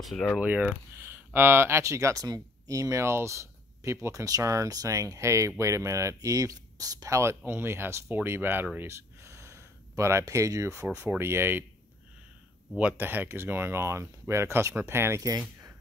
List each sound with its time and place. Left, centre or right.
0.0 s speech: centre
0.4 s speech: right
2.2 s speech: right
7.2 s speech: right
8.7 s speech: right
12.9 s speech: right
15.2 s speech: right